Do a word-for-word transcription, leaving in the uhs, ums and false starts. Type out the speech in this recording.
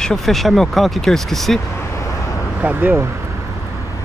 Deixa eu fechar meu carro aqui que eu esqueci. Cadê o...